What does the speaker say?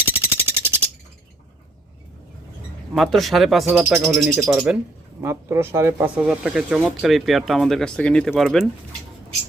মাত্র ৫,৫০০ টাকা হলে নিতে পারবেন। মাত্র ৫,৫০০ টাকায় চমৎকার এই পেয়ারটা আমাদের কাছ থেকে নিতে পারবেন।